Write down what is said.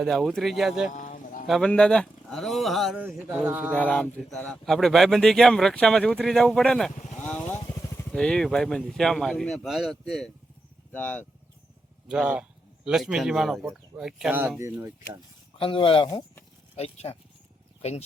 દાદા ઉતરી ગયા છે. હા બંધ દાદા. હારું હારું. સીતારામ છે. આપણે ભાઈબંધી કેમ રક્ષામાંથી ઉતરી જવું પડે ને? હા. એવી ભાઈબંધી છે અમારી. મેં ભાઈ તે જા લક્ષ્મીજી માનો ફોટો. 4 દીનો. ખંજવાળા હું અચ્છા.